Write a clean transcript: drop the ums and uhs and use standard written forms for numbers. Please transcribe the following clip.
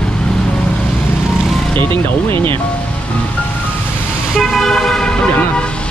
Chị Tiên Đủ nha nhà. Hấp dẫn không?